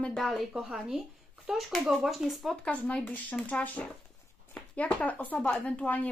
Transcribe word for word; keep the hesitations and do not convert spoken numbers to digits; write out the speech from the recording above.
Dalej, kochani. Ktoś, kogo właśnie spotkasz w najbliższym czasie. Jak ta osoba ewentualnie